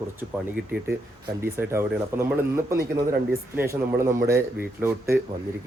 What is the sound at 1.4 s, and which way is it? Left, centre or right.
Speech, centre.